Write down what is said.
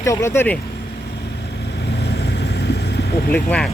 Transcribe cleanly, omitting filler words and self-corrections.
จบแล้วตัวนี้ โอ้ลึกมาก